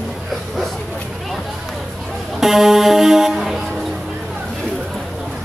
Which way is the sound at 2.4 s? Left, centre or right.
Centre.